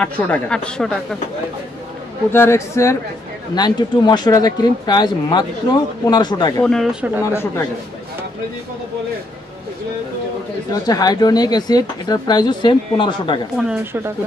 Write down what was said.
800 টাকা। 800 টাকা। কোজারেক্সের 92 moisturiser cream price মাত্র 1500 টাকা। 1500 টাকা। 1500 টাকা। এটা হচ্ছে হাইড্রোনিক অ্যাসিড, এটার প্রাইসও সেম 1500 টাকা। 1500 টাকা।